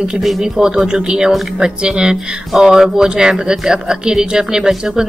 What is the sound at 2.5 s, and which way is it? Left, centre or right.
A woman's voice, centre.